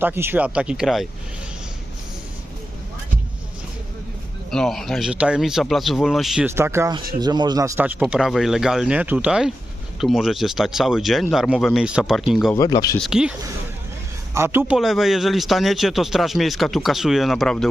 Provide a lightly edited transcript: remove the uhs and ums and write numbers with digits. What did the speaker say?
Taki świat, taki kraj. No, także tajemnica Placu Wolności jest taka, że można stać po prawej legalnie tutaj. Tu możecie stać cały dzień, darmowe miejsca parkingowe dla wszystkich. A tu po lewej, jeżeli staniecie, to Straż Miejska tu kasuje naprawdę.